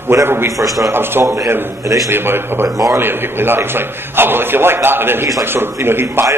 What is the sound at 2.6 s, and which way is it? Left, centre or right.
Speech, right.